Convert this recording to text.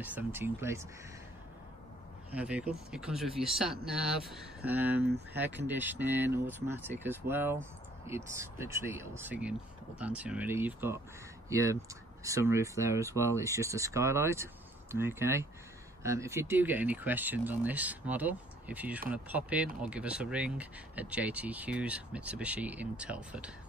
17 plate vehicle. It comes with your sat nav, air conditioning, automatic as well. It's literally all singing, all dancing really. You've got your sunroof there as well. It's just a skylight. Okay. If you do get any questions on this model, if you just want to pop in or give us a ring at JT Hughes Mitsubishi in Telford.